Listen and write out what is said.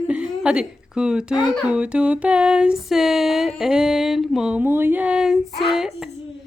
Hadi kutu kutu pense elmamı yense.